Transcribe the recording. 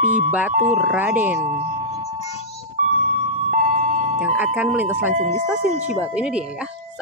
Baturaden yang akan melintas langsung di stasiun Cibatu. Ini dia ya.